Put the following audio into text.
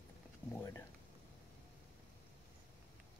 wood.